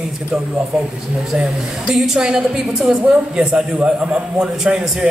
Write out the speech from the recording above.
Can throw you off focus, you know what I'm saying? Do you train other people too as well? Yes, I do. I'm one of the trainers here.